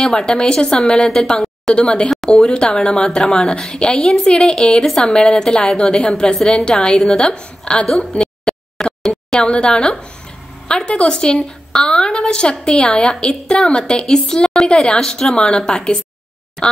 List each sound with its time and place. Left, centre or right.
0.0 s a woman's voice: centre
8.0 s a sound: centre
9.0 s a woman's voice: centre